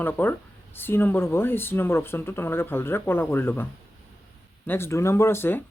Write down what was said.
তোমালোকৰ C number হ'ব। সেই চি নম্বৰ অপশ্যনটো তোমালোকে ভালদৰে ক'লা কৰি ল'বা। নেক্সট 2 নম্বৰ আছে।